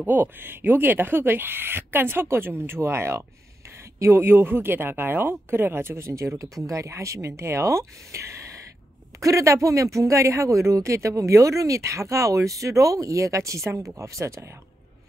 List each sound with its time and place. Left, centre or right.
0.0 s speech: right